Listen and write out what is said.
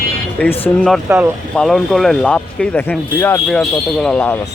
এই সুন্নতটা পালন করলে লাভকেই দেখেন, বিরাট বিরাট কতগুলো লাভ আছে।